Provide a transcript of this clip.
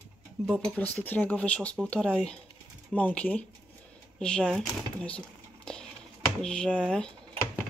Bo po prostu tyle go wyszło z półtorej mąki, że... Jezu, że...